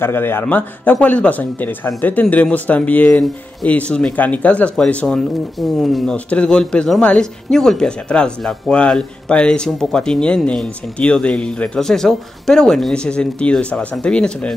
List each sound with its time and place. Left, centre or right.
0.0 s a man's voice: left
1.0 s speech: left
5.6 s speech: centre
6.1 s speech: left
7.5 s speech: centre
11.8 s speech: centre
12.9 s speech: centre